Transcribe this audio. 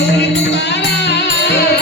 Tukaram.